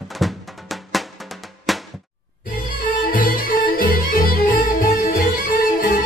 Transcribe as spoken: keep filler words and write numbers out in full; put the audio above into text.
(no speech)